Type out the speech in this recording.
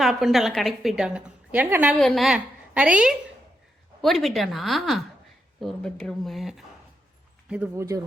சாப்பிட்டு எல்லாம் கடைக்கு போயிட்டாங்க. எங்கே நவி என்ன ஹரி ஓடி போயிட்டானா? இது ஒரு பெட்ரூமு, இது பூஜை.